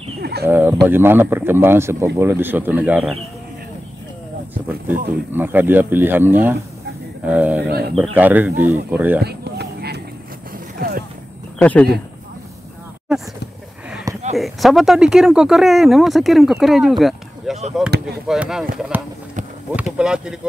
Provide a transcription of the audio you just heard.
Bagaimana perkembangan sepak bola di suatu negara. Seperti itu. Maka dia pilihannya berkarir di Korea. Kasih aja. Siapa tahu dikirim ke Korea ini, mau saya kirim ke Korea juga. Ya, saya tahu minjo kupae naung karena butuh pelatih di Korea.